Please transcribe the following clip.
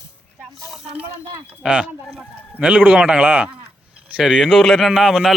ஆ, நெல் கொடுக்க மாட்டாங்களா? சரி, எங்கள் ஊரில் என்னென்னா முன்னால்.